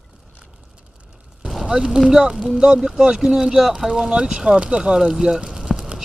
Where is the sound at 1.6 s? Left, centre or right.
Centre.